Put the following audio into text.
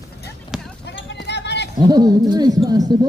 Oh, nice pass to.